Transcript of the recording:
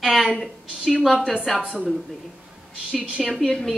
And she loved us absolutely. She championed me.